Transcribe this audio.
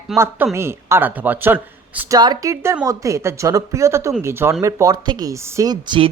একমাত্র মেয়ে আরাধ্যা বচ্চন। স্টার কিডদের মধ্যে তার জনপ্রিয়তা তুঙ্গে। জন্মের পর থেকেই সে যে।